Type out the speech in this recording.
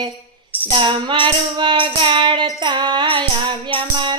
ડમરું વગાડતા આવ્યા.